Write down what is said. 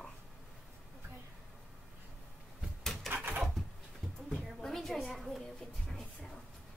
Okay. Oh, I'm terrible. Let me try that open to myself.